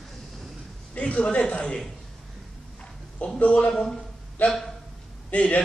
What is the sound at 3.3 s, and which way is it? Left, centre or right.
Speech, left.